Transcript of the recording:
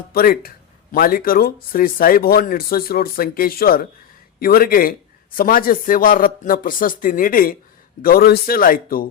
ಪರೇಟ್, ಮಾಲೀಕರು, ಶ್ರೀ ಸಾಯಿ ಭವನ್, ನಿಡಸೋಸಿ ರೋಡ್, ಸಂಕೇಶ್ವರ್ ಇವರಿಗೆ ಸಮಾಜ ಸೇವಾ ರತ್ನ ಪ್ರಶಸ್ತಿ ನೀಡಿ ಗೌರವಿಸಲಾಯಿತು.